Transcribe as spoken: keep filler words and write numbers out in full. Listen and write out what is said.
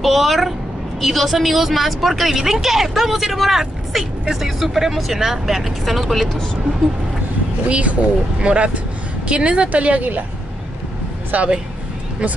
Por y dos amigos más, porque adivinen qué, vamos a ir a Morat. Sí, estoy súper emocionada. Vean, aquí están los boletos. Wijo, Morat. ¿Quién es Natalia Aguilar? Sabe. No sé.